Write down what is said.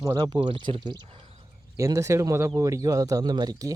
மொதல் பூ வெடிச்சிருக்கு. எந்த சைடு மொதல் பூ வெடிக்கோ அதை தகுந்த மாதிரிக்கு.